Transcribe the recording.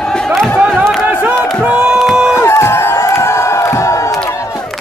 Sõprus!